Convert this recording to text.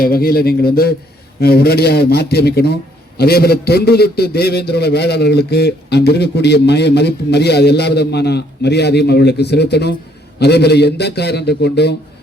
வகையில் நீங்கள் வந்து உடனடியாக மாற்றி அமைக்கணும். அதே போல தொன்று தொட்டு தேவேந்திர வேளாளர்களுக்கு அங்கு இருக்கக்கூடிய மதிப்பு மரியாதை எல்லா விதமான மரியாதையும் அவர்களுக்கு செலுத்தணும். அதே போல எந்த காரணத்தை கொண்டும்